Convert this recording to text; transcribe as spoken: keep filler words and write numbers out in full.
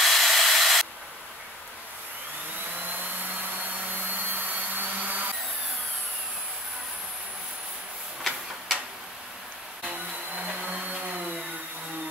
(no speech)